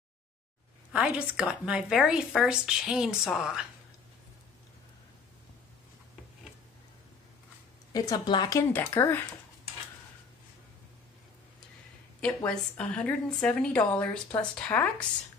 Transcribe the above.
I just got my very first chainsaw. It's a Black & Decker. It was $170 plus tax.